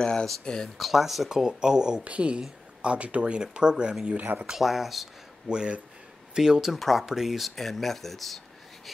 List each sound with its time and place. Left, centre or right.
0.0 s speech: centre
0.7 s speech: centre
1.4 s speech: centre
4.6 s speech: centre
5.5 s speech: centre